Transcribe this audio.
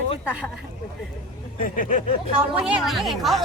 เขาบ่แห้งแล้วยังไงเขา